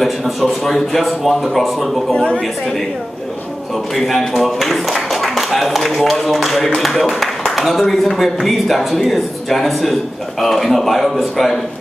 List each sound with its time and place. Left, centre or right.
0.0 s a man's voice: centre
2.1 s a woman's voice: left
3.7 s a man's voice: centre